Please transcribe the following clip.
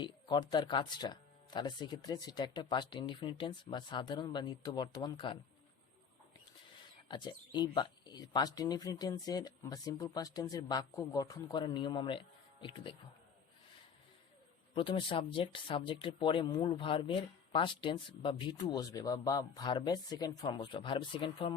কর্তার কাজটা, তাহলে সেক্ষেত্রে সেটা একটা past indefinite tense বা সাধারণ বা নিত্য বর্তমান কাল। আচ্ছা, এই পাস্ট ইনডিফিনিট টেন্সের বা সিম্পল পাস্ট টেন্সের বাক্য গঠন করার নিয়ম আমরা একটু দেখব। প্রথমে সাবজেক্ট, সাবজেক্টের পরে মূল ভার্বের পাস্ট টেন্স বা V2 বসবে বা ভার্বের সেকেন্ড ফর্ম বসবে। ভার্বের সেকেন্ড ফর্ম।